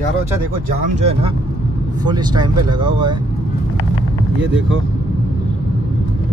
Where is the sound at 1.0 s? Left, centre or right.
Centre.